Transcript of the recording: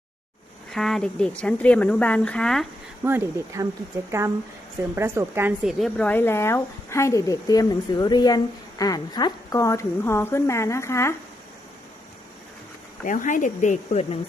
ค่ะเด็กๆ ชั้นเตรียมอนุบาลคะ เมื่อเด็กๆทำกิจกรรม เสริมประสบการณ์เสร็จเรียบร้อยแล้ว ให้เด็กๆเตรียมหนังสือเรียน อ่านคัดกอถึงฮอขึ้นมานะคะ แล้วให้เด็กๆเปิดหนัง